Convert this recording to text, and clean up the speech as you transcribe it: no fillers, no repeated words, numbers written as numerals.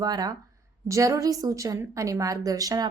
દ્વારા જરૂરી સૂચન અને માર્ગદર્શન.